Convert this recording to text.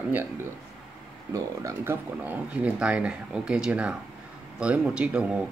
Nhận được độ đẳng cấp của nó khi lên tay này, ok chưa nào? Với một chiếc đồng hồ.